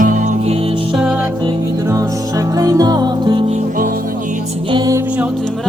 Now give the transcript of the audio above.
Drogie szaty i droższe klejnoty, on nic nie wziął tym razem.